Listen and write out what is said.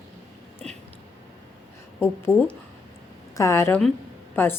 ఉప్పు, కారం, పసుపు.